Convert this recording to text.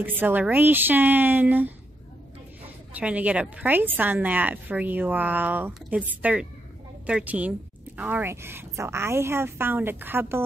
Xhilaration. Trying to get a price on that for you all. It's 13. All right, so I have found a couple